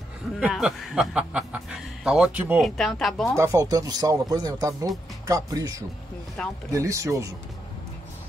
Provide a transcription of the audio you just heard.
Não. Tá ótimo. Então tá bom? Tá faltando sal, uma coisa nenhuma. Tá no capricho. Então pronto. Delicioso.